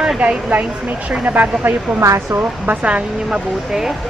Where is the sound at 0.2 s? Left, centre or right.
Right.